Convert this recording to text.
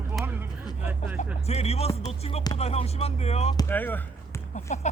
제 리버스 놓친 것보다 형 심한데요? 야, 이거.